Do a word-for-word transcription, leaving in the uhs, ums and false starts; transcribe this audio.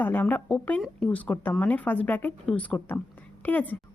তাহলে আমরা open use করতাম, মানে first bracket use করতাম, ঠিক আছে?